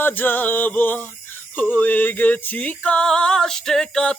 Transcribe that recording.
যাযাবর হয়ে গেছি কষ্টে।